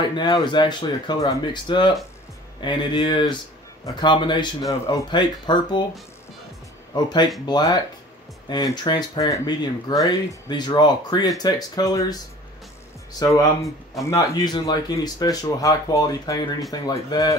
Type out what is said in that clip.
Right now is actually a color I mixed up, and it is a combination of opaque purple, opaque black, and transparent medium gray. These are all Createx colors, so I'm not using like any special high quality paint or anything like that.